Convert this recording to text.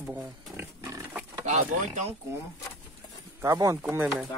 Bom. Tá bom, então coma. Tá bom de comer mesmo.